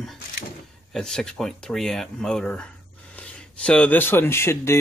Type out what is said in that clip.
at 6.3 amp motor. So this one should do.